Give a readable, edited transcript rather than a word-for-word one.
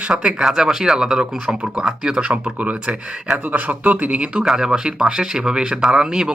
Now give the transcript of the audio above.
সাথে গাজাবাসীর আলাদা রকম সম্পর্ক, আত্মীয়তার সম্পর্ক রয়েছে। এতটা সত্ত্বেও তিনি কিন্তু গাজাবাসীর পাশে সেভাবে এসে দাঁড়াননি এবং